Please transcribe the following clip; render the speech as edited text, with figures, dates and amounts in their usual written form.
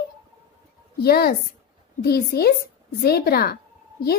Yes, this is zebra. ये।